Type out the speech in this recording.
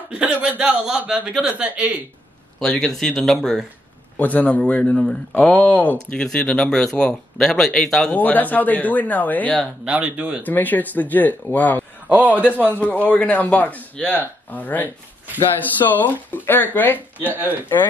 It went down a lot, man. Because it said A. Like you can see the number. What's the number? Where the number? Oh! You can see the number as well. They have like 8,500. Oh, that's how they do it now, eh? Yeah, now they do it. To make sure it's legit. Wow. Oh, this one's what we're going to unbox. Yeah. All right. Guys, so, Eric, right? Yeah, Eric.